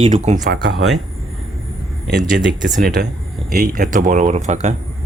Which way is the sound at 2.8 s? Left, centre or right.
Right.